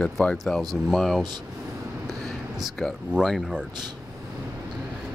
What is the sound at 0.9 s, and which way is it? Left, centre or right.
Speech, centre.